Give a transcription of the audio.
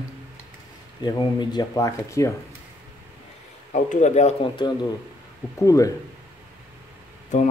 Já vamos medir a placa aqui, ó. A altura dela contando o cooler. Então